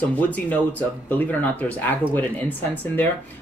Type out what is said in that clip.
Some woodsy notes of, believe it or not, there's agarwood and incense in there.